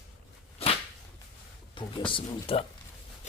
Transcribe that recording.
보겠습니다.